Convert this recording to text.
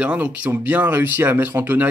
Donc ils ont bien réussi à mettre en tenaille.